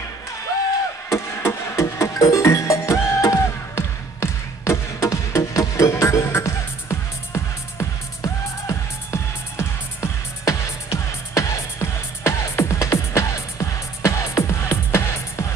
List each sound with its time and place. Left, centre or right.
1.1 s music: left